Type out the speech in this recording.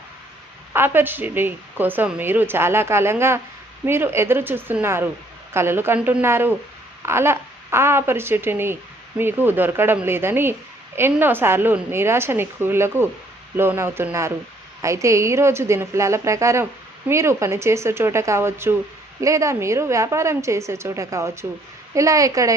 Opportunity కోసం మీరు చాలా కాలంగా మీరు ఎదురు చూస్తున్నారు, కలలు కంటున్నారు. అలా ఆ ఆపర్చునిటీని మీకు దొరకడం లేదని ఎన్నోసార్లు నిరాశ నిస్పృహలకు లోనవుతున్నారు. అయితే ఈరోజు దినఫలాల ప్రకారం మీరు పనిచేసే చోట కావచ్చు, లేదా మీరు వ్యాపారం చేసే చోట కావచ్చు, ఇలా ఎక్కడ.